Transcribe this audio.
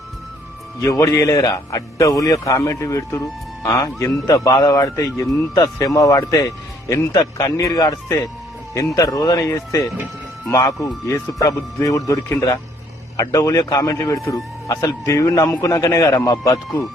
ఎవడు చేయలేదురా. అడ్డ ఒలియ కామెంట్లు పెడుతురు. ఎంత బాధ పడితే, ఎంత శ్రమ పడితే, ఎంత కన్నీరు గాడిస్తే, ఎంత రోదన చేస్తే మాకు యేసు ప్రభు దేవుడు దొరికిండ్రా. అడ్డ ఒలియ కామెంట్లు పెడుతురు. అసలు దేవుడిని నమ్ముకున్నాకనే కదా మా బతుకు.